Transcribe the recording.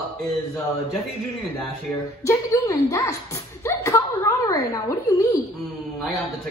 Is Jeffy Jr. and Dash here? Jeffy Jr. and Dash? They're in Colorado right now. What do you mean? I got to check.